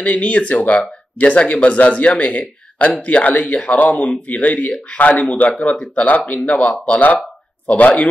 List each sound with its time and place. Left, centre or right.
0.0 s speech: left